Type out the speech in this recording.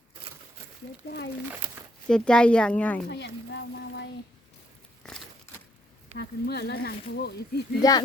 เสียใจ เสียใจอย่างใหญ่ ขยันเรามาไว พากันเมื่อแล้วนางเขาโว้อยู่ที่ ย่าน